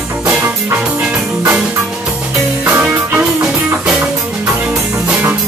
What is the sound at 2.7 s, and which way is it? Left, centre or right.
Music, centre.